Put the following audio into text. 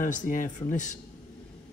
There's the air from this.